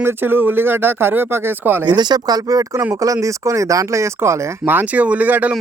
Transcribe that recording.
మిర్చిలు, ఉల్లిగడ్డ, కరివేపాకు వేసుకోవాలి. ఇంతసేపు కలిపి పెట్టుకున్న ముక్కలను తీసుకొని దాంట్లో వేసుకోవాలి. మంచిగా ఉల్లిగడ్డలు.